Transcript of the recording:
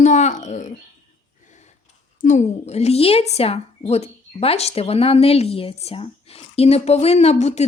Вона ну, лється, от, бачите, вона не лється. І не повинна бути.